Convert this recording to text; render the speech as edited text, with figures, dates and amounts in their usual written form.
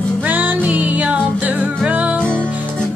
Run me off the road.